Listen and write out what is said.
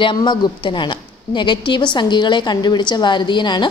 ബ്രഹ്മഗുപ്തനാണ്. Negative സംഖ്യകളെ കണ്ടുപിടിച്ച ഭാരതീയനാണ്.